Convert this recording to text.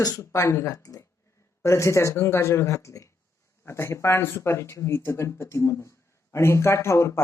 पाणी घातलंय, परत हे त्यात गंगाजल घातलंय. आता हे पान सुपारी ठेवली इथं गणपती म्हणून आणि हे काठावर.